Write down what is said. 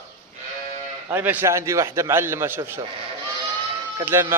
هاي ماشي عندي واحدة معلمه، شوف شوف كتلمع.